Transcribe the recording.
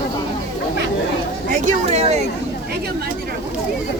애기 오래요, 애기. 애기 만지라고.